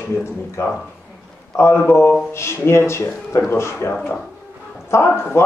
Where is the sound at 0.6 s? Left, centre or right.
Left.